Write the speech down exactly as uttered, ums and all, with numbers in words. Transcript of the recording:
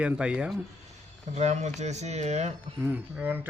ఎంత అయ్యా? ర్యామ్ వచ్చేసి ఉమ్. వన్.